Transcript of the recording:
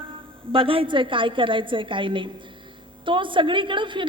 बघायचं आहे काय करायचं आहे काय नाही. तो सगळीकडं.